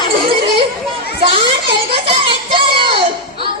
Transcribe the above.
Sir, Telugu sir వచ్చారు.